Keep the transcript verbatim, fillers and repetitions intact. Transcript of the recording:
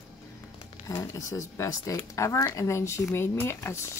And it says best day ever. And then she made me a